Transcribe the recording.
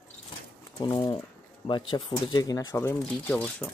কোনো বাচ্চা ফুটেছে কিনা, সবাই আমি দিয়েছি অবশ্য।